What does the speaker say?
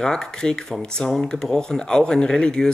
Irakkrieg vom Zaun gebrochen, auch in religiösen.